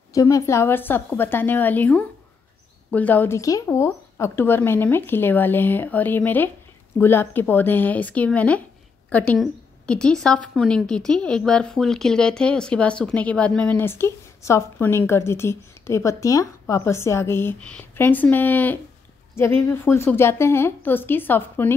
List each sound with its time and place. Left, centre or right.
0.1 s a woman's voice: centre